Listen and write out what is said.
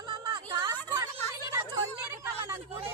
ஆமா, காசு போட சொல்லிருக்கோம் நாங்க.